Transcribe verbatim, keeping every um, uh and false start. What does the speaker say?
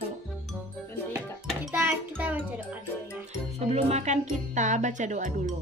Kita kita baca doa dulu ya. Sebelum makan kita baca doa dulu.